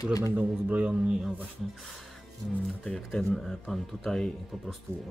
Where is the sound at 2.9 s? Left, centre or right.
Centre.